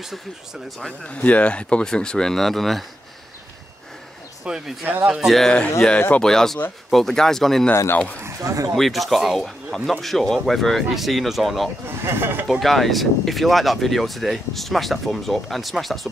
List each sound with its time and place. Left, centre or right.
0.7 s speech: centre
4.5 s speech: centre
5.3 s speech: centre
7.7 s speech: left
8.2 s speech: right
8.7 s speech: centre
12.0 s speech: right
12.4 s speech: centre